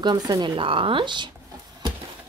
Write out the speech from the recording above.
Rugăm să ne lași.